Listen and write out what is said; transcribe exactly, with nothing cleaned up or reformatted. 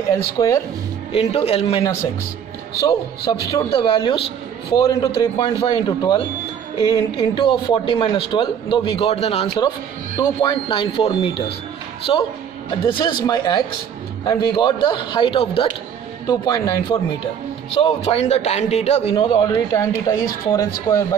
L square into L minus x. So substitute the values four into three point five into twelve in, into of forty minus twelve, though we got the answer of two point nine four meters. So this is my x, and we got the height of that two point nine four meter. So find the tan theta. We know already tan theta is four h square by